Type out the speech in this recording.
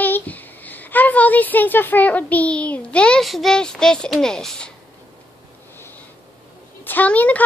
Out of all these things, my favorite would be this, this, this, and this. Tell me in the